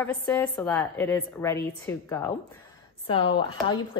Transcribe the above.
Crevices so that it is ready to go. So how you place